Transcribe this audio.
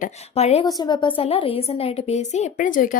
പഴയ question papers അല്ല, recent ആയിട്ട് PSC എപ്പോഴും ചോദിക്കാറുള്ള.